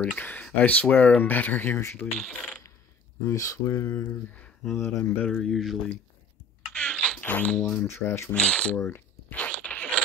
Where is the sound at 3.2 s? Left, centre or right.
Left.